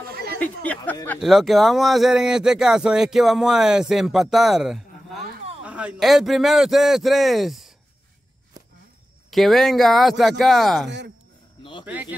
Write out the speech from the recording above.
Lo que vamos a hacer en este caso es que vamos a desempatar. El primero de ustedes tres que venga hasta acá.